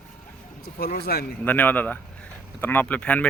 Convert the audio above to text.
तुमचं फॉलोअर्स आहे आम्ही. धन्यवाद दादा. मित्रांनो, आपले फॅन.